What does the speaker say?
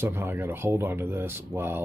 Somehow I got to hold on to this while